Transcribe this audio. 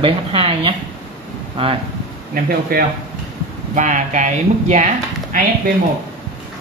BH2 nhé. Đấy, anh em thấy ok không? Và cái mức giá ISP1.